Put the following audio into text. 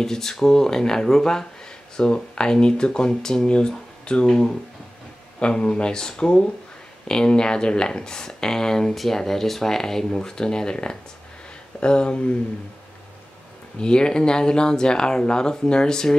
School in Aruba, so I need to continue to my school in Netherlands, and yeah, that is why I moved to Netherlands. Here in Netherlands there are a lot of nurseries.